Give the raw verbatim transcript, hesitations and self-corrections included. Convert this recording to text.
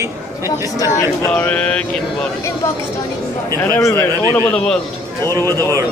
Pakistan. Eid Mubarak, Eid Mubarak. In Pakistan, Eid Mubarak. And everywhere, all over the world. All over the world.